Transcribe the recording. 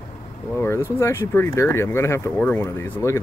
Blower. This one's actually pretty dirty. I'm gonna have to order one of these. Look at